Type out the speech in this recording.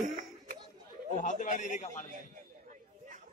ও ভাবতে পারেনি এদিকে মারবে।